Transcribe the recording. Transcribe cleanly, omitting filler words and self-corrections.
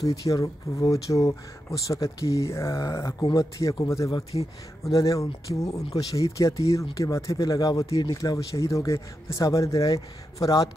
हुई थी और वो जो उस वक़्त की हुकूमत थी, हुकूमत वक्त थी, उन्होंने उनको शहीद किया। तीर उनके माथे पे लगा, वो तीर निकला, वो शहीद हो गए। फिर सहाबा ने दरियाए फ़रात।